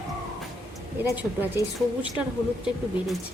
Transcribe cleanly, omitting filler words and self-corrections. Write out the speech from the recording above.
এরা ছোট আছে, এই সবুজটার হলুদটা একটু বেড়েছে।